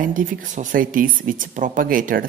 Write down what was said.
Scientific societies which propagated